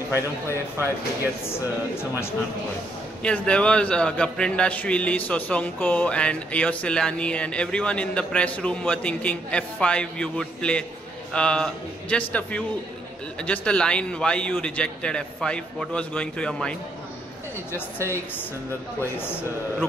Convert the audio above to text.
If I don't play f5, he gets too much conflict. Yes, there was Gaprindashvili, Sosonko and Ioseliani, and everyone in the press room were thinking f5 you would play. Just a line why you rejected f5, what was going through your mind? It just takes and then plays.